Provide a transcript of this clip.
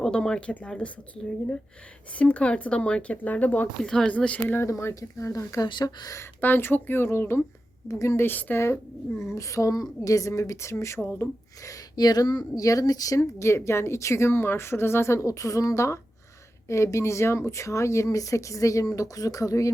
O da marketlerde satılıyor yine. Sim kartı da marketlerde. Bu akbil tarzında şeyler de marketlerde arkadaşlar. Ben çok yoruldum. Bugün de işte son gezimi bitirmiş oldum. Yarın için yani 2 gün var. Şurada zaten 30'unda bineceğim uçağa. 28'de 29'u kalıyor.